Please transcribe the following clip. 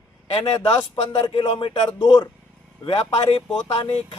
એને 10-15 કિલોમીટર દૂર વેપારી પોતાની.